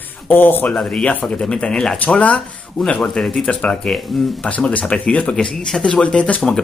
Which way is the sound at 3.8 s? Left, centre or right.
Centre.